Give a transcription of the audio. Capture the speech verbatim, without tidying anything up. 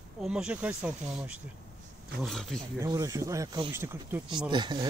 O maşa kaç santim ama işte? Onu da bilmiyorum. Ne uğraşıyoruz? Ayakkabı işte kırk dört numara.